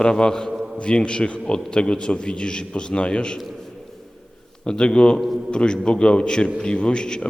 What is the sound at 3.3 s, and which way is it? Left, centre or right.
Speech, centre.